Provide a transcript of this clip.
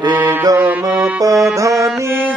रे ग म प ध नि।